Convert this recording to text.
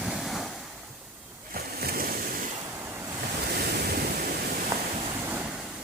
(no speech)